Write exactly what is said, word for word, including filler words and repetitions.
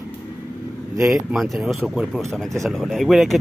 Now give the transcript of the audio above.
De mantener nuestro cuerpo y nuestra mente saludable. I will like.